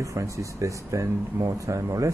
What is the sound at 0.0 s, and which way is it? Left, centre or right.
Speech, right.